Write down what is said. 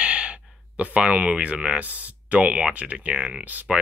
The final movie's a mess. Don't watch it again.